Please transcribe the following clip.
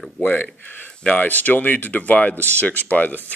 away. Now I still need to divide the 6 by the